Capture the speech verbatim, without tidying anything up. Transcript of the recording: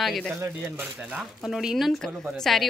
ಆಗಿದೆ. Colour design ಬರುತ್ತೆ ಅಲ್ಲ. ನೋಡಿ, ಇನ್ನೊಂದು ಸ್ಯಾರಿ.